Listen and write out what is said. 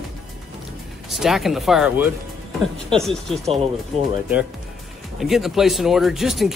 Stacking the firewood, because it's just all over the floor right there. And getting the place in order just in